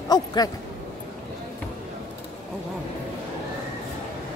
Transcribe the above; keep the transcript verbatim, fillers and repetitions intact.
Oh, kijk. Oh, wow.